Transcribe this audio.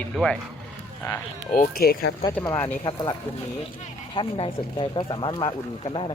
ด้วย โอเคครับ ก็จะประมาณนี้ครับสำหรับคลิปนี้ ท่านใดสนใจก็สามารถมาอุดหนุนกันได้นะ